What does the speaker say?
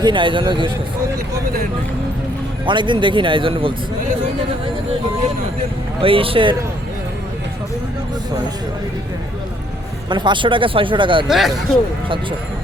দেখি না, এই জন্য জিজ্ঞেস করছি। অনেকদিন দেখি না, এই জন্য বলছি। ওই ইসের 600, মানে 500 টাকা, 600 টাকা, 700।